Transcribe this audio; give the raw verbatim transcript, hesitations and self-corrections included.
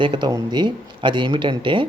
ప్రత్యేకత ఉంది. అది ఏమిటంటే.